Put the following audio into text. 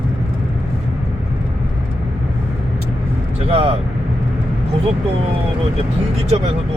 제가 고속도로 이제 분기점에서도.